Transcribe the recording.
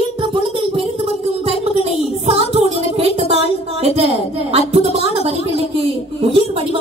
என்ற பொழுதில் பெருந்துவக்கும் தன்மகனை சான்றோன் என கேட்டதால் என்ற அற்புதமான வரிகளுக்கு உயிர் வடிவம்.